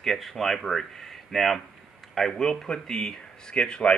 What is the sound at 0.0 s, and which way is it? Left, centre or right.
Speech, centre.